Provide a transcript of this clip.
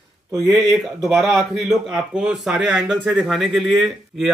तो ये एक दोबारा आखिरी लुक आपको सारे एंगल से दिखाने के लिए ये।